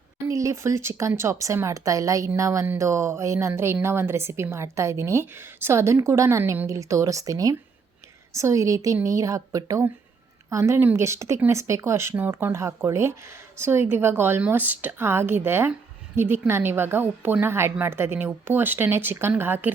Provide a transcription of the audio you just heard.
ನಾನಿಲ್ಲಿ full chicken ಚಾಪ್ಸೇ ಮಾಡ್ತಾಯಿಲ್ಲ, ಇನ್ನೂ ಒಂದು ಏನಂದರೆ ಇನ್ನೂ ಒಂದು ರೆಸಿಪಿ ಮಾಡ್ತಾಯಿದ್ದೀನಿ. ಸೊ ಅದನ್ನು ಕೂಡ ನಾನು ನಿಮ್ಗೆ ಇಲ್ಲಿ ತೋರಿಸ್ತೀನಿ. ಸೊ ಈ ರೀತಿ ನೀರು ಹಾಕ್ಬಿಟ್ಟು, ಅಂದರೆ ನಿಮ್ಗೆ ಎಷ್ಟು ತಿಕ್ನೆಸ್ ಬೇಕೋ ಅಷ್ಟು ನೋಡ್ಕೊಂಡು ಹಾಕ್ಕೊಳ್ಳಿ. ಸೊ ಇದಿವಾಗ ಆಲ್ಮೋಸ್ಟ್ ಆಗಿದೆ. ಇದಕ್ಕೆ ನಾನಿವಾಗ ಉಪ್ಪನ್ನ ಆ್ಯಡ್ ಮಾಡ್ತಾಯಿದ್ದೀನಿ. ಉಪ್ಪು ಅಷ್ಟೇ ಚಿಕನ್ಗೆ.